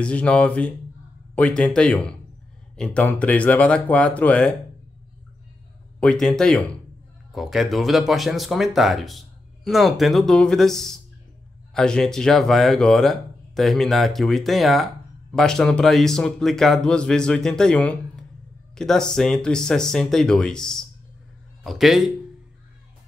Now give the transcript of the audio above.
Vezes 9, 81. Então, 3 elevado a 4 é 81. Qualquer dúvida, poste aí nos comentários. Não tendo dúvidas, a gente já vai agora terminar aqui o item A, bastando para isso multiplicar duas vezes 81, que dá 162. Ok?